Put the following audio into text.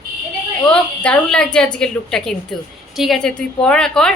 ও দারুণ লাগছে আজকের লুকটা কিন্তু। ঠিক আছে, তুই পড়া কর।